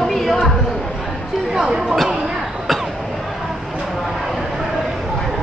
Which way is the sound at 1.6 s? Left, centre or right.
Centre.